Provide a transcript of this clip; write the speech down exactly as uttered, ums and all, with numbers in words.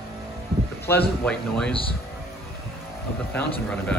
The pleasant white noise of the fountain run about.